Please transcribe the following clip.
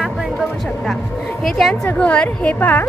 आपण बघू शकता, हे त्यांचं घर, हे पहा.